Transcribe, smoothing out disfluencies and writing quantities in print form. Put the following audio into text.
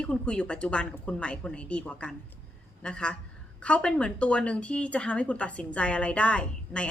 คุณคุยอยู่ปัจจุบันกับคนใหม่คนไหนดีกว่ากัน นะคะเขาเป็นเหมือนตัวหนึ่งที่จะทำให้คุณตัดสินใจอะไรได้ใน